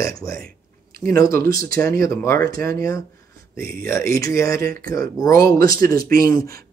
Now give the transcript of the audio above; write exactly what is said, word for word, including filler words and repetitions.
That way. You know, the Lusitania, the Mauretania, the uh, Adriatic uh, were all listed as being